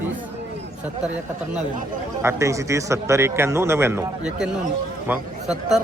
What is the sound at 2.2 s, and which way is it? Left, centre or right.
Speech, centre.